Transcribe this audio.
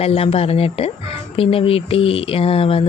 എല്ലാം പറഞ്ഞിട്ട് പിന്നെ വീട്ടിൽ വന്ന്.